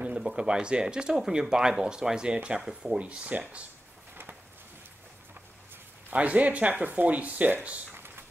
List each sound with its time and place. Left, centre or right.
0.4 s speech: right
3.0 s speech: right
6.0 s speech: right
7.9 s a sound: right